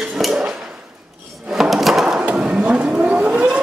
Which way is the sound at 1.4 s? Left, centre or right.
Centre.